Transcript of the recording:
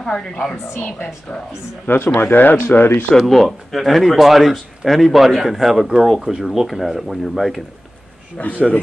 Harder to conceive than girls. That's what my dad said. He said, look, anybody can have a girl because you're looking at it when you're making it. He said, a